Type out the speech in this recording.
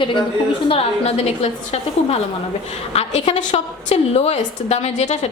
এটা কিন্তু খুবই সুন্দর, আপনাদের নেকলেসের সাথে খুব ভালো মানাবে। আর এখানে সবচেয়ে লোয়েস্ট দামে যেটা, সেটা।